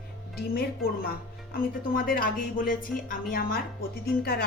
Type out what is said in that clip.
ডিমের কোরমা। আমি তো তোমাদের আগেই বলেছি, আমি আমার প্রতিদিনকার।